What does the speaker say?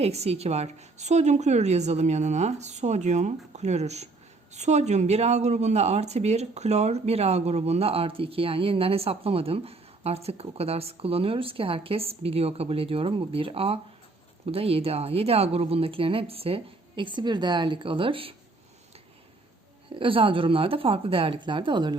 Eksi 2 var. Sodyum klorür yazalım yanına. Sodyum klorür. Sodyum 1A grubunda artı 1, klor 1A grubunda artı 2. Yani yeniden hesaplamadım. Artık o kadar sık kullanıyoruz ki herkes biliyor, kabul ediyorum. Bu 1A, bu da 7A. 7A grubundakilerin hepsi eksi 1 değerlik alır. Özel durumlarda farklı değerliklerde alırlar.